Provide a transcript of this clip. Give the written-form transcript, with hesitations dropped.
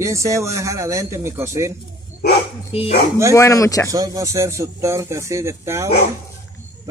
Bien se voy a dejar adentro en mi cocina. Sí. Bueno, muchachos. Solo va a hacer su torta así de tabla.